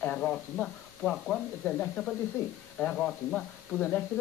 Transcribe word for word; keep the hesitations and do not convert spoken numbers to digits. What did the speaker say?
Ερώτημα που ακόμη δεν έχει απαντηθεί. Ερώτημα που δεν έχει.